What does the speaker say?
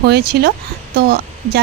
হয়েছিল। তো।